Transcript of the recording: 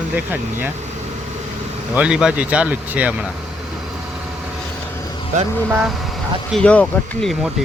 દેખાય ને ત્યાં. ઓલી બાજુ ચાલુ જ છે હમણાં. તન્નીમાં આખી જો કેટલી મોટી.